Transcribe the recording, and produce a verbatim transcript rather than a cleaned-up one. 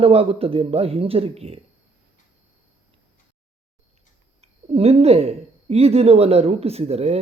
ವಾಗುತ್ತದೆ ಎಂಬ ಹಿಂಜರಿಕೆ. ನಿನ್ನೆ ಈ ದಿನವನ್ನು ರೂಪಿಸಿದರೆ.